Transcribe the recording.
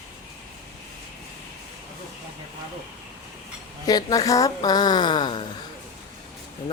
เห็ดนะครับ